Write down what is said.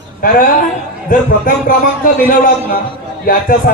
कारण जर प्रथम क्रमांक मिळवलात ना याच्या.